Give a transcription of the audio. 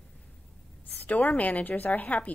Store managers are happy